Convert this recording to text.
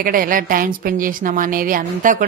ఇక్కడ ఎలా time spend చేసినాం అనేది అంతా కూడా.